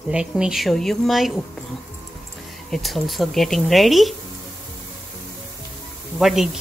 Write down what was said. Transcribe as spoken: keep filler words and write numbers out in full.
Let me show you my upma. It's also getting ready. What did